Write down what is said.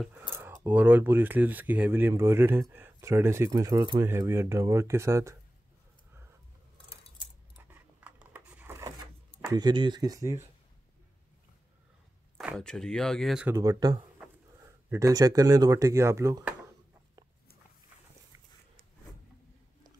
Overall पूरी sleeve इसकी heavily embroidered है, thread and sequence work में, हैवी अड्डा वर्क के साथ। ठीक है जी, इसकी स्लीव। अच्छा जी, ये आ गया है इसका दुपट्टा। डिटेल चेक कर लें दुपट्टे की आप लोग।